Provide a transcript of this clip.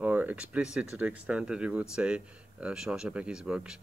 Or explicit to the extent that we would say Georges Abegui's works.